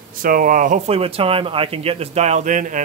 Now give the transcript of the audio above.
So hopefully with time I can get this dialed in and